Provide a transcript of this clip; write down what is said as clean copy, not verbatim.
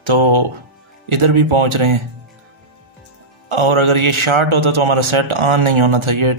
तो इधर भी पहुंच रहे हैं। और अगर ये शॉर्ट होता तो हमारा सेट ऑन नहीं होना था। ये।